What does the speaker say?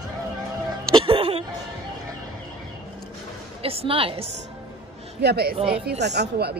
It's nice. Yeah, but it feels like after what we